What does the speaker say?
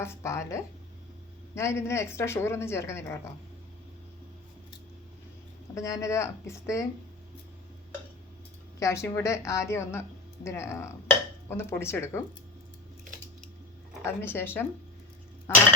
Glass പാല്. ഞാനിതിന് extra ഷുഗറൊന്നും ചേർക്കുന്നില്ല കേട്ടോ. അപ്പോൾ ഞാനിത് പിസ്തയും കാഷ്യും കൂടെ ആദ്യം ഒന്ന് പൊടിച്ചെടുക്കും. അതിനുശേഷം ആ